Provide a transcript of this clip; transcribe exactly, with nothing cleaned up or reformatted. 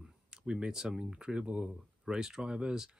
We met some incredible race drivers.